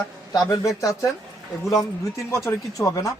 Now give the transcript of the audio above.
Travel bag চাচ্ছেন, এগুলো 2-3 বছরে কিচ্ছু হবে না।